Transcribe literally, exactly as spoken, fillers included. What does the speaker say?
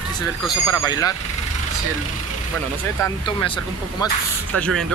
Aquí se ve el coso para bailar. Si el, bueno, no sé tanto, me acerco un poco más. Está lloviendo.